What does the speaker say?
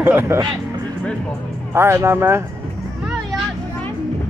All right, now, man.